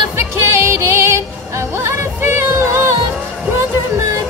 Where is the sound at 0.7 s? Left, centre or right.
Right.